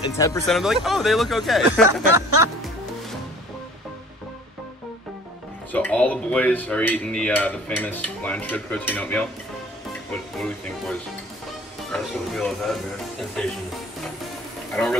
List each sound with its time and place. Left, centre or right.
0.2 s dishes: centre
5.7 s dishes: centre
14.7 s speech: centre